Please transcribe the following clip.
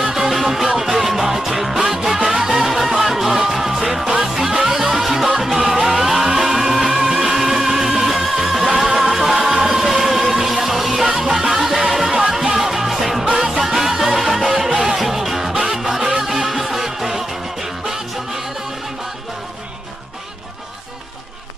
Non piove mai, c'è tutto il tempo per farlo. Se fossi te non ci dormirei. Da parte mia non riesco a chiudere gli occhi, sento il soffitto cadere giù, le pareti più strette e prigioniero rimango qui. E non posso fare niente.